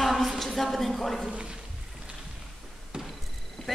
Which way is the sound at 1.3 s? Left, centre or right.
Right.